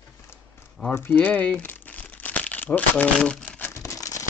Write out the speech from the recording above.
RPA. Uh-oh.